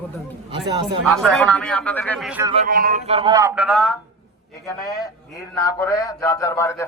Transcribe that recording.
আচ্ছা, এখন আমি আপনাদেরকে বিশেষভাবে অনুরোধ করব, আপনারা এখানে ভিড় না করে যার যার বাড়িতে।